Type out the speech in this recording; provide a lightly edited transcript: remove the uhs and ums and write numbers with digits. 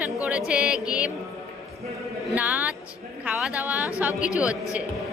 করেছে, গেম, নাচ, খাওয়া দাওয়া সব কিছু হচ্ছে।